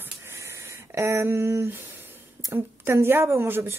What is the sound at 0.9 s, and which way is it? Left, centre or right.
A woman's voice, right.